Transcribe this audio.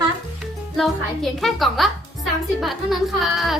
เราขายเพียงแค่กล่องละ 30 บาทเท่านั้นค่ะ